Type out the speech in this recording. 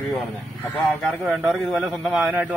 പറഞ്ഞത്. അപ്പൊ ആൾക്കാർക്ക് വേണ്ടവർക്ക് ഇതുപോലെ സ്വന്തം വാഹനമായിട്ട്.